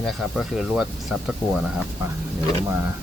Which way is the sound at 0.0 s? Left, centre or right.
Centre.